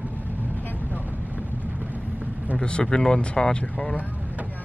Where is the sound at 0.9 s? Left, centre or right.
Right.